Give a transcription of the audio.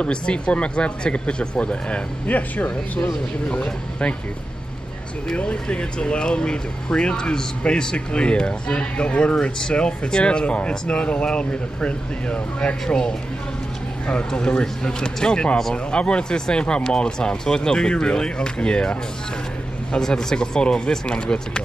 Receipt format, because I have to take a picture for the app. Yeah, sure, absolutely. I can do that. Thank you. So the only thing it's allowing me to print is basically the order itself. It's not allowing me to print the actual delivery, the ticket No problem. Itself. I run into the same problem all the time, so it's no big deal. Do you really? Okay. Yeah. Yeah, I just have to take a photo of this and I'm good to go.